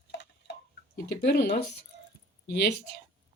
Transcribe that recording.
І тепер у нас є.